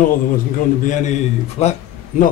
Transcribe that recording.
There wasn't going to be any flat.